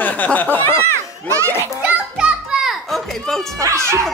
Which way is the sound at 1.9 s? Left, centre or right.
Centre.